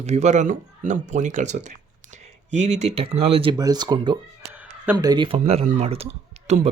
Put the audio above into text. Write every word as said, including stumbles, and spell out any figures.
ವಿವರನೂ ನಮ್ಮ ಫೋನಿಗೆ ಕಳಿಸುತ್ತೆ. ಈ ರೀತಿ ಟೆಕ್ನಾಲಜಿ ಬಳಸ್ಕೊಂಡು ನಮ್ಮ ಡೈರಿ ಫಾರ್ಮ್ನ ರನ್ ಮಾಡೋದು ತುಂಬ.